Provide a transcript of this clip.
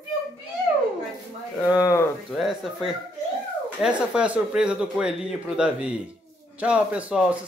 Pronto, essa foi a surpresa do coelhinho pro Davi. Tchau, pessoal. Se